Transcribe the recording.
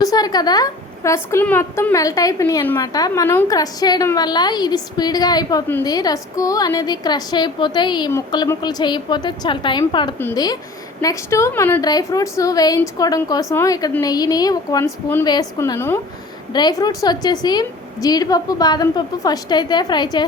చూసారు కదా, రస్కులు మొత్తం మెల్ట్ అయిపోయినాయి అనమాట. మనం క్రష్ చేయడం వల్ల ఇది స్పీడ్గా అయిపోతుంది. రస్కు అనేది క్రష్ అయిపోతే, ఈ ముక్కలు ముక్కలు చేయకపోతే చాలా టైం పడుతుంది. నెక్స్ట్ మనం డ్రై ఫ్రూట్స్ వేయించుకోవడం కోసం ఇక్కడ నెయ్యిని ఒక 1 స్పూన్ వేసుకున్నాను. డ్రై ఫ్రూట్స్ వచ్చేసి జీడిపప్పు, బాదం పప్పు ఫస్ట్ అయితే ఫ్రై.